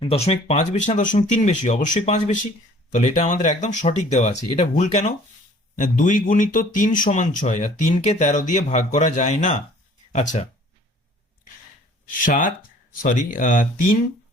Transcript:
0.5 বেশি না 0.3 বেশি? অবশ্যই 5 বেশি। তাহলে এটা আমাদের একদম সঠিক দেওয়া আছে। এটা ভুল কেন? 2 গুণিত 3 সমান 6, আর 3কে 13 দিয়ে ভাগ করা যায় না। আচ্ছা, 7, সরি, 3।